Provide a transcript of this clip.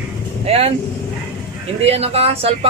Ayan. Hindi yan nakasalpak.